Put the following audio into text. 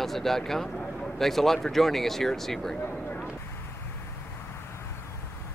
Johnson.com. Thanks a lot for joining us here at Sebring.